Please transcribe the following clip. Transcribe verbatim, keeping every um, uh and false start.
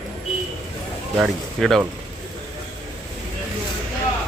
Byadgi three double.